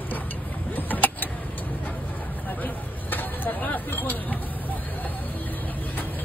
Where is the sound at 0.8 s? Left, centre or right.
Left.